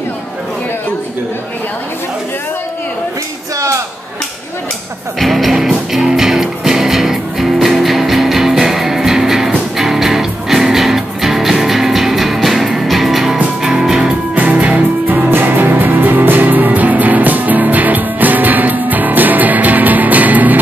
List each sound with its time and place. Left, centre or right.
5.2 s music: centre
14.3 s music: right
15.2 s music: right